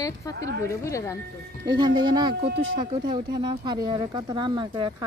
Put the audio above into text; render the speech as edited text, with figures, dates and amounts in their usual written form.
এক ফাতিল ভরে ভরে রানতো। এখান থেকে না কত শাক উঠে উঠে না ফারিয়ারে কত রান্না করে।